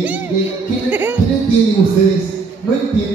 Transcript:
¿Qué no entienden ustedes? No entienden.